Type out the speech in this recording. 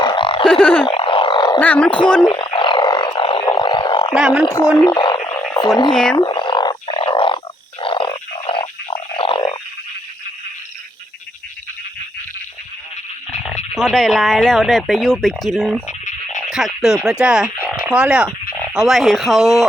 น้ำมันขุ่น น้ำมันขุ่น ฝนแฮง เฮาได้หลายแล้ว ได้ไปอยู่ไปกินคักเติบแล้วจ้า พอแล้ว เอาไว้ให้เขา